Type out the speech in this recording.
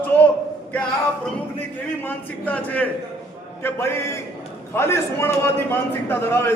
છો કે આ પ્રમુખની કેવી માનસિકતા છે કે ભાઈ ખાલી સુવર્ણવાદી માનસિકતા ધરાવે.